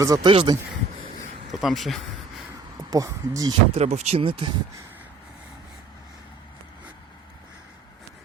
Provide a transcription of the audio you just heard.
За тиждень, то там ще купа дій треба вчинити.